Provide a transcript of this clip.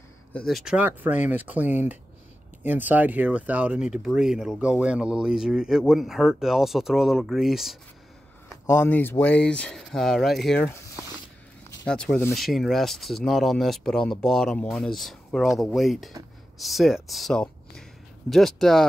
that this track frame is cleaned inside here without any debris, and it'll go in a little easier. It wouldn't hurt to also throw a little grease on these ways right here. That's where the machine rests, is not on this, but on the bottom one is where all the weight sits. So just